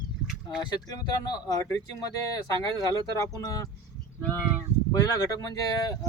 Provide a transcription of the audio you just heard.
शेतकरी मित्रांनो, ड्रिचिंगमध्ये सांगायचं झालं तर आपण पहिला घटक म्हणजे.